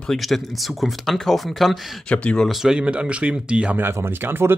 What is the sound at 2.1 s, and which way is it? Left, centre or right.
Speech, left.